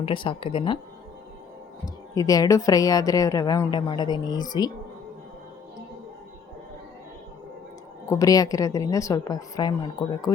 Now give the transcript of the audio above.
ಸಾಕು ಇದನ್ನು. ಇದೆರಡು ಫ್ರೈ ಆದರೆ ರವೆ ಉಂಡೆ ಮಾಡೋದೇನು ಈಸಿ. ಕೊಬ್ಬರಿ ಹಾಕಿರೋದ್ರಿಂದ ಸ್ವಲ್ಪ ಫ್ರೈ ಮಾಡ್ಕೋಬೇಕು.